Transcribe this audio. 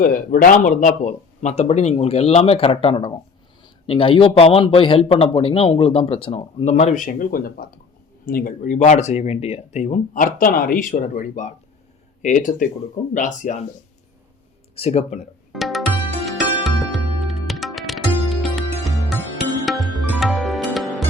விடாமல் இருந்தால் போதும். மற்றபடி நீங்கள் உங்களுக்கு எல்லாமே கரெக்டாக நடக்கும். நீங்கள் ஐயோ பாவான்னு போய் ஹெல்ப் பண்ண போனீங்கன்னா உங்களுக்கு தான் பிரச்சனை வரும். இந்த மாதிரி விஷயங்கள் கொஞ்சம் பார்த்துக்கணும். நீங்கள் வழிபாடு செய்ய வேண்டிய தெய்வம் அர்த்தநாரீஸ்வரர் வழிபாடு ஏற்றத்தை கொடுக்கும். ராசியா நிறம் சிகப்பு நிறம்.